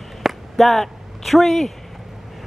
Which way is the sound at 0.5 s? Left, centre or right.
Centre.